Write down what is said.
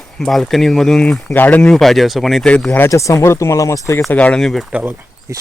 बाल्कनीमधून garden view पाहिजे असं, पण इथे घराच्या समोर तुम्हाला मस्त की असं गार्डन व्ह्यू भेटतं बघा. ही.